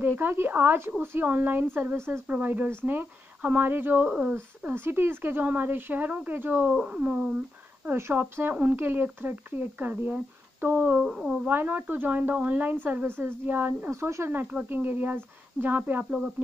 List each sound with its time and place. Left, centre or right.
0.0 s speech: right
2.0 s speech: right
2.2 s speech: right
4.7 s speech: right
11.1 s speech: centre
11.4 s speech: right
13.8 s speech: right